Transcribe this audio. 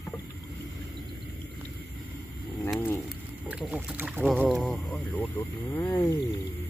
นี่ โอ้โห โอ้ย หลุด หลุด เฮ้ย